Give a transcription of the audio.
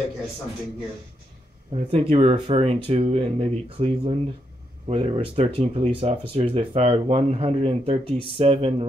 Has something here. I think you were referring to in maybe Cleveland, where there was 13 police officers. They fired 137